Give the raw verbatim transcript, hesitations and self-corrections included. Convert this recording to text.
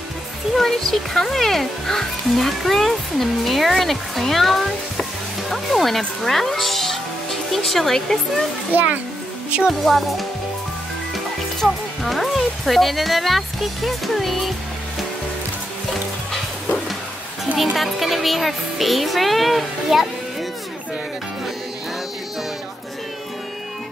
Let's see, what does she come with? Necklace and a mirror and a crown. Oh, and a brush. Do you think she'll like this one? Yeah, she would love it. All right, put it in the basket carefully. Do you think that's gonna be her favorite? Yep.